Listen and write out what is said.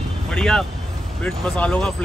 बढ़िया मिर्च मसालों का।